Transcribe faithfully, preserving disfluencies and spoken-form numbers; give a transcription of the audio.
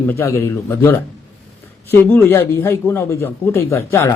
မကြခဲ့လို့မပြောတာရှေ့ဘူးလို့ရိုက်ပြီးဟိုက်ကိုနောက်ပိတ်ကြောင့်ကိုထိတ်ကကြလာ။